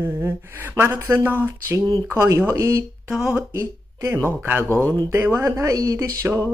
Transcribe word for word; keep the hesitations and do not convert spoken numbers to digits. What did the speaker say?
真夏のチンコ酔いと言っても過言ではないでしょう。